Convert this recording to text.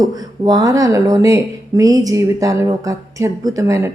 వారాలలోనే మీ జీవితాలలో ఒక అత్యద్భుతమైన.